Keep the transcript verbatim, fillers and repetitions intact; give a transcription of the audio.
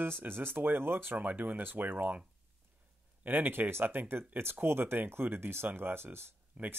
Is this the way it looks, or am I doing this way wrong? In any case, I think that it's cool that they included these sunglasses. Makes